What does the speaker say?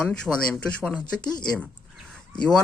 সমান M2 সমান হচ্ছে কি এম। U1।